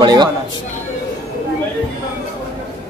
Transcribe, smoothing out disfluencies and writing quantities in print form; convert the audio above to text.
पड़ेगा।